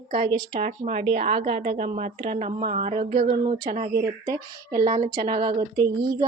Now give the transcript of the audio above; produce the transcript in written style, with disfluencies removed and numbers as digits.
ಆಗಿ ಸ್ಟಾರ್ಟ್ ಮಾಡಿ. ಹಾಗಾದಾಗ ಮಾತ್ರ ನಮ್ಮ ಆರೋಗ್ಯವೂ ಚೆನ್ನಾಗಿರುತ್ತೆ, ಎಲ್ಲನೂ ಚೆನ್ನಾಗಾಗುತ್ತೆ. ಈಗ.